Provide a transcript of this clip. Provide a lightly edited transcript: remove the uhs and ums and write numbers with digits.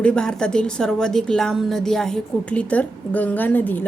भारतातील सर्वाधिक लांब नदी आहे कुठली? तर गंगा नदी.